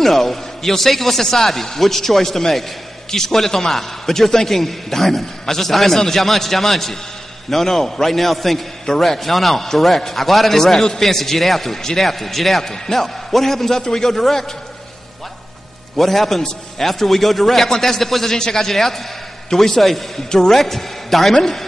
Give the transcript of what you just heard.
Know E eu sei que você sabe which choice to make. Que escolha tomar. But you're thinking diamond. Mas você está Diamond. Pensando diamante, diamante. No. Right now, think direct. Não, não. Direct. Direct. Agora, nesse Minuto, pense direto, direto, direto. Now, what happens after we go direct? What happens after we go direct? O que Acontece depois da gente chegar direto? Do we say direct diamond?